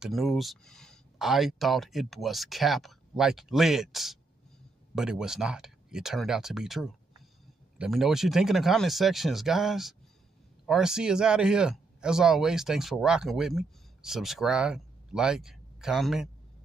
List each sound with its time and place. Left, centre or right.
0.0 s speech: centre